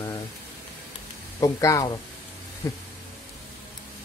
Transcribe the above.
Công cao rồi.